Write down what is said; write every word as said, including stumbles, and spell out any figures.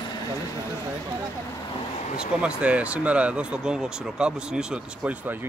Καλές γιορτές να έχετε. Βρισκόμαστε σήμερα εδώ στον κόμβο Ξηροκάμπου, στην είσοδο της πόλης του Αγίου.